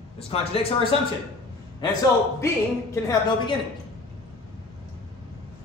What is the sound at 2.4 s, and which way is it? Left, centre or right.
Speech, centre.